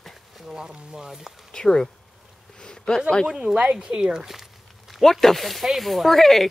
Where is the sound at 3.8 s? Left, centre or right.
Right.